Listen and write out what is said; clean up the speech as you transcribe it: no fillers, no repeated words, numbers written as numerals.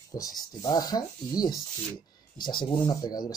Pues baja y se asegura una pegadura.